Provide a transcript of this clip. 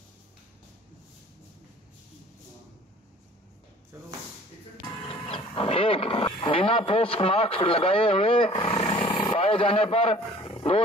एक, बिना face mask लगाए हुए पाए जाने पर 2।